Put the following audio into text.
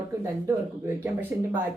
രണ്ടുപേർക്കും ഉപയോഗിക്കാം. പക്ഷെ എന്റെ ബാക്ക്.